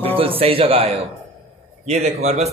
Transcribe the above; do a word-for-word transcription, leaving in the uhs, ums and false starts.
बिल्कुल सही जगह आए हो। ये देखो हमारे पास।